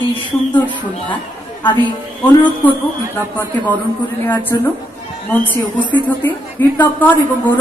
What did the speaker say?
এই সুন্দর সন্ধ্যা আমি অনুরোধ করব বিপ্লব করকে বরণ করে নেওয়ার জন্য মঞ্চে উপস্থিত হতে। বিপ্লব কর এবং গৌরব।